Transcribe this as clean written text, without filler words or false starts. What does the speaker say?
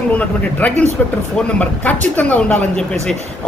ఉన్నటువంటి drug inspector phone number ఖచ్చితంగా ఉండాలని చెప్పేసి.